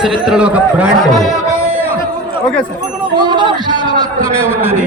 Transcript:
చరిత్రలో ఒక బ్రాండ్. 3 నిమిషాలు మాత్రమే ఉన్నది.